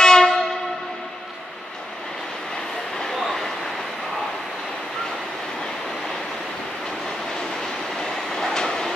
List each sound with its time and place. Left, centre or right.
0.0 s train: centre
3.0 s vehicle: centre
7.6 s train: centre